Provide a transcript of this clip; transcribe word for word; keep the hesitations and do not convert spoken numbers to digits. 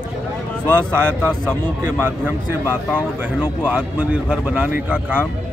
स्व सहायता समूह के माध्यम से माताओं बहनों को आत्मनिर्भर बनाने का काम।